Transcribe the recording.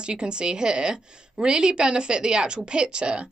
As you can see here, really benefit the actual picture.